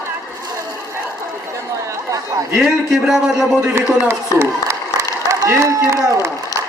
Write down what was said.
Wielkie brawa dla młodych wykonawców. Wielkie brawa.